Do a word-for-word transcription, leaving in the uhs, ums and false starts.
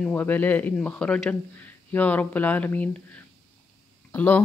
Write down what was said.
وبلاء مخرجا يا رب العالمين. اللهم.